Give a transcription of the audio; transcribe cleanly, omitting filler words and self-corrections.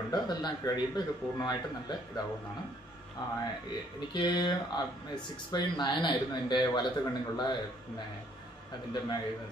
ഉണ്ട്. അതെല്ലാം കഴിയുമ്പോൾ ഇത് പൂർണ്ണമായിട്ടും നല്ല ഇതാവുന്നതാണ്. എനിക്ക് 6/9 ആയിരുന്നു എൻ്റെ വലത്ത് കണ്ണിനുള്ള പിന്നെ അതിൻ്റെ.